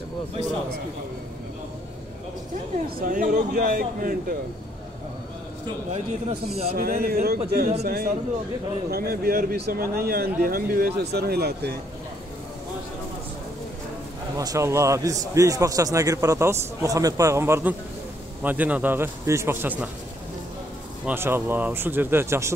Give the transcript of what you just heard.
साईं, रुक जा एक मिनट। भाई जी, इतना समझा भी रहे हैं, फिर 25,000 साल आगे खड़े हो। हमें भी अरबी समझ नहीं आती, हम भी वैसे सर हिलाते हैं। Машалла, биз бейиш бакчасына кирип баратабыз. Мухаммед пайгамбардын Мадинадагы бейиш бакчасына. Машалла, ушул жерде жашыл.